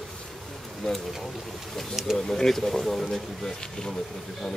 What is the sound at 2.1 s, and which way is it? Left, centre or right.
Speech, centre.